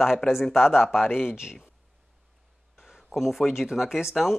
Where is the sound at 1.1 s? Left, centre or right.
Left.